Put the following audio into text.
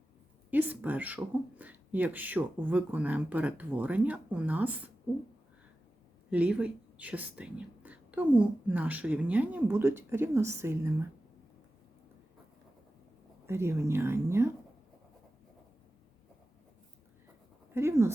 Із першого, якщо виконаємо перетворення, у нас у лівій частині. Тому наші рівняння будуть рівносильними. Рівняння.